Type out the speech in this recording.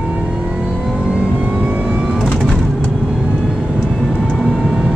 (no speech)